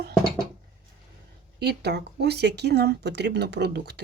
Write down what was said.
І так, ось які нам потрібно продукти.